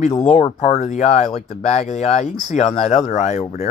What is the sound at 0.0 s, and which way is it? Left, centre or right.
Speech, left.